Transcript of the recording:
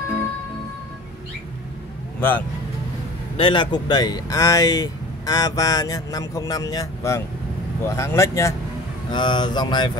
Vâng. Đây là cục đẩy AVA nhé, 505 nhé. Vâng, của hãng Lexus nhé. Dòng này phải.